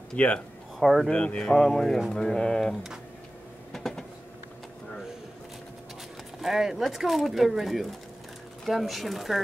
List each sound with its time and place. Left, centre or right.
0.2 s speech: left
0.7 s speech: centre
1.1 s speech: left
2.7 s speech: centre
3.7 s train: centre
6.4 s speech: centre